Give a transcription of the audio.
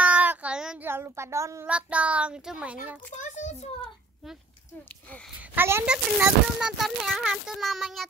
Kalian jangan lupa download dong. Itu mainnya. Kalian udah pernah belum nonton yang hantu namanya?